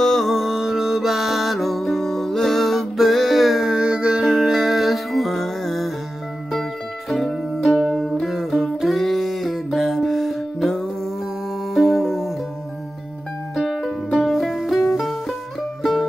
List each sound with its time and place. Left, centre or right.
0.0 s music: centre
7.6 s music: centre
7.9 s music: centre
11.7 s music: centre
13.6 s music: centre
14.2 s music: centre